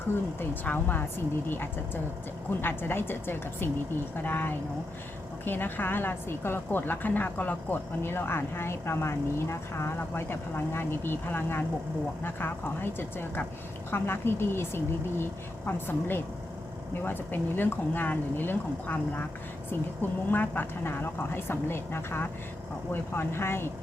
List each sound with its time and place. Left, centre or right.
0.3 s speech: left